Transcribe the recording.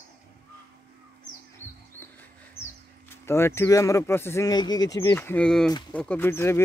ତ ଏଠି ବି ଆମର ପ୍ରୋସେସିଂ ହେଇକି କିଛି ବି କୋକୋପିଟ୍ରେ ବି।